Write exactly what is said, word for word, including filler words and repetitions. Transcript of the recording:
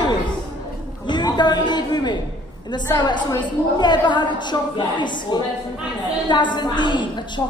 You don't need women in the same way someone who's never had a chocolate biscuit doesn't need a chocolate.